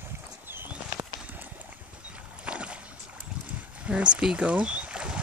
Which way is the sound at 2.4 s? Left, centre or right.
Right.